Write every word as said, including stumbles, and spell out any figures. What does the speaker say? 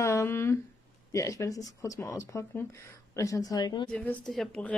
Ähm, ja, ich werde es jetzt kurz mal auspacken und euch dann zeigen. Ihr wisst, ich habe